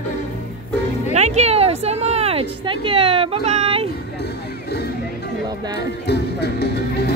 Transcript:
Thank you so much. Thank you. Bye-bye. I love that.